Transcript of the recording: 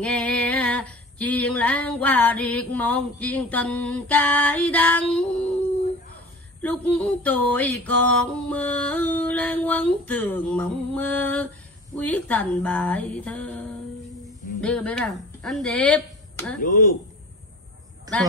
Nghe chiên lan qua điệt mòn chiên tình cay đắng, lúc tôi còn mơ lan quấn thường mộng mơ quyết thành bài thơ. Đi rồi biết không anh Điệp. Vô.